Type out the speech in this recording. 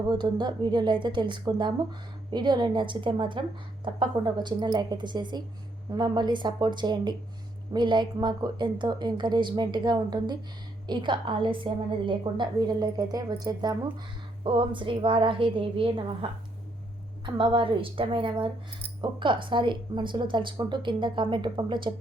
జరగబోతుందో వీడియోలో అయితే తెలుసుకుందాము. వీడియోలో నచ్చితే మాత్రం తప్పకుండా ఒక చిన్న లైక్ అయితే చేసి మమ్మల్ని సపోర్ట్ చేయండి. మీ లైక్ మాకు ఎంతో ఎంకరేజ్మెంట్గా ఉంటుంది. ఇక ఆలస్యం అనేది లేకుండా వీడియోలోకి అయితే వచ్చేద్దాము. ఓం శ్రీ వారాహి దేవియే నమః. అమ్మవారు ఇష్టమైన వారు ఒక్కసారి మనసులో తలుచుకుంటూ కింద కామెంట్ రూపంలో చెప్పండి.